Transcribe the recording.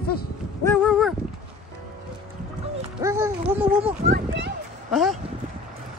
Fish. Where? One more, one more. Uh-huh.